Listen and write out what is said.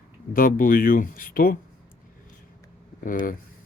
W100.